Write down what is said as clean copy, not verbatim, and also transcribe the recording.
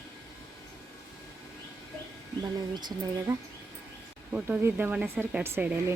భలే కూర్చున్నాయి కదా. ఫోటో తీద్దామనేసరికి అటు సైడ్ వెళ్ళి.